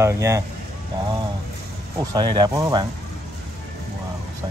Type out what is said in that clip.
Nha. Đó. Ô, sợi này đẹp quá các bạn. Wow, sợi.